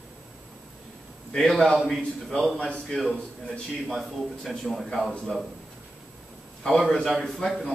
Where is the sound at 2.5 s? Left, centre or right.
Left.